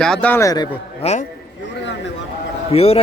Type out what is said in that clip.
చేద్దాంలే రేపు. ప్యూర్.